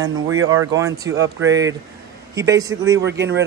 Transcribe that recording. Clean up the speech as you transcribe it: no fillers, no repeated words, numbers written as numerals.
And we are going to upgrade. We're getting rid